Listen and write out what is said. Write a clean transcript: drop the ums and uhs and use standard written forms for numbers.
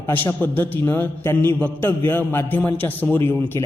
अशा पद्धतीनं त्यांनी वक्तव्य माध्यमांच्या समोर येऊन केलं.